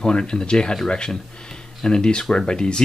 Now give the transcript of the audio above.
Component in the j hat direction, and then d squared by dz.